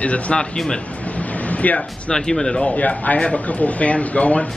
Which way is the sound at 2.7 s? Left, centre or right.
Left.